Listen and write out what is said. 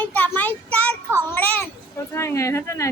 จะไม่ใช่ของเล่น ก็ใช่ไงถ้าเจ้านาย